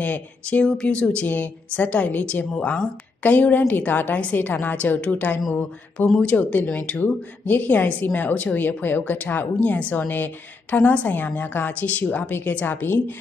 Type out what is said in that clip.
နဲ့ရှေးဦးပြုစုခြင်းဇက်တိုက်လေ့ကျင့်မှုအား ကမ်းရိုးတန်းဒေသတိုင်းစစ်ဌာနချုပ်ဒုတိုင်းမှူးဗိုလ်မှူးချုပ်သစ်လွင်ထူ မြစ်ခရိုင်စီမံအုပ်ချုပ်ရေးအဖွဲ့ဥက္ကဋ္ဌဦးညံစောနဲ့ဌာနဆိုင်ရာများကကြည့်ရှုအားပေးခဲ့ကြပြီး။